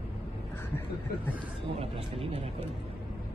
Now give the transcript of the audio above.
Como la plastilina era coño.